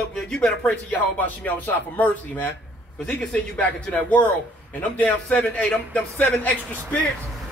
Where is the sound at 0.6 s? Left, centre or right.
Left.